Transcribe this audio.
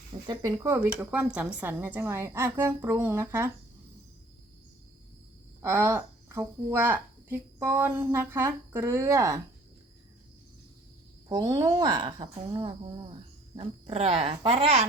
จะเป็นโควิดกับความจำสันเนี่ยจังหน่อยเครื่องปรุงนะคะ ข้าวคั่วพริกป่นนะคะ เกลือ ผงนัวค่ะผงนัวผงนัวน้ำปลาปลาร้า